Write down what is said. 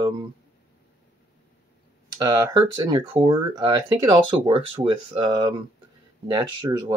Hurts in your core. I think it also works with Nachster as well.